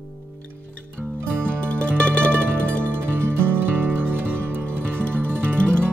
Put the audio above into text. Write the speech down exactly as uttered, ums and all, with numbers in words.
(no speech)